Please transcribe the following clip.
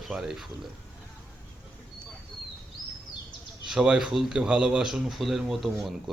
পারে এই ফুলে। সবাই ফুলকে ভালোবাসুন, ফুলের মতো মন করুন।